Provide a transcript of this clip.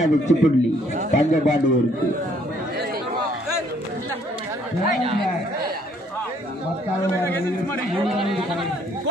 வெற்றி புள்ளி பஞ்சபாண்டியருக்கு.